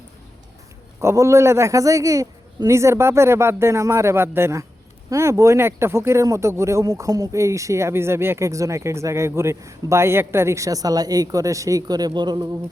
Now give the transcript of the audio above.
কবর লইলে দেখা যায় কি নিজের বাপেরে বাদ দেয় না, মারে বাদ দেয় না। হ্যাঁ, বই না একটা ফকিরের মতো ঘুরে অমুক অমুক এই সেই আবি যাবি, এক একজন এক এক জায়গায় ঘুরে, বাই একটা রিক্সা চালায়, এই করে সেই করে, বড় লোক।